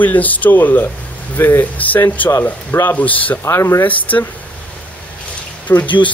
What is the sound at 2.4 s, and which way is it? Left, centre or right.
Speech, left.